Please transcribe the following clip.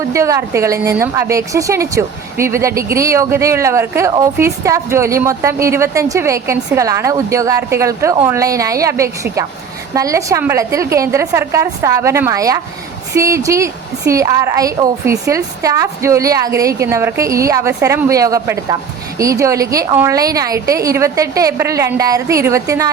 ഉദ്യോഗാർത്ഥികളിൽ നിന്നും അപേക്ഷ ക്ഷണിച്ചു. വിവിധ ഡിഗ്രി യോഗ്യതയുള്ളവർക്ക് ഓഫീസ് സ്റ്റാഫ് ജോലി. മൊത്തം 25 വേക്കൻസികളാണ്. ഉദ്യോഗാർത്ഥികൾക്ക് ഓൺലൈനായി അപേക്ഷിക്കാം. നല്ല ശമ്പളത്തിൽ കേന്ദ്ര സർക്കാർ സ്ഥാപനമായ CGCRI ഓഫീസിൽ സ്റ്റാഫ് ജോലി ആഗ്രഹിക്കുന്നവർക്ക് ഈ അവസരം ഉപയോഗപ്പെടുത്താം. ഈ ജോലിക്ക് ഓൺലൈനായിട്ട് 28 ഏപ്രിൽ 2024.